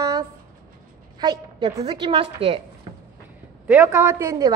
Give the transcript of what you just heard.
す。はい、では続きまして、豊川店では。